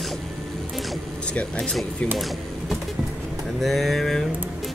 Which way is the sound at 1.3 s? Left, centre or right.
Centre.